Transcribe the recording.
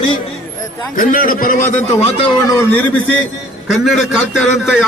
ಕನ್ನಡ ಪರವಾದಂತ ವಾತಾವರಣವನ್ನು ನಿರ್ಮಿಸಿ ಕನ್ನಡಕ್ಕಾಗ್ತಾ ಇರೋಂಥ.